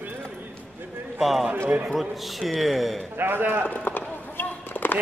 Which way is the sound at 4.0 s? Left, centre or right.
Left.